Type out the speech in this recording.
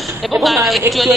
এবং অ্যাকচুয়ালি।